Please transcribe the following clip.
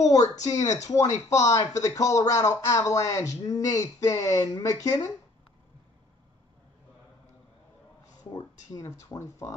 14 of 25 for the Colorado Avalanche, Nathan MacKinnon. 14 of 25.